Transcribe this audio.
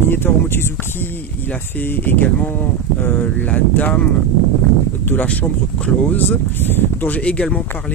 Minetaro Mochizuki, il a fait également La Dame de la Chambre Close, dont j'ai également parlé.